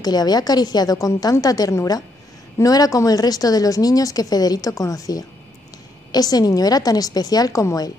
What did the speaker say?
Que le había acariciado con tanta ternura no era como el resto de los niños que Federito conocía. Ese niño era tan especial como él.